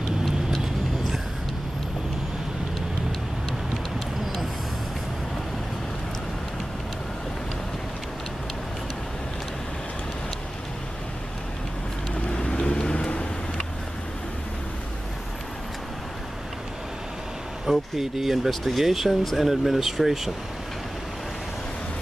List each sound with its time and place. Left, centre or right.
12.3 s vehicle: left
17.6 s speech: centre